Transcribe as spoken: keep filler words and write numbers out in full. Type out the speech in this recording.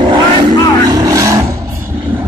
Five hard.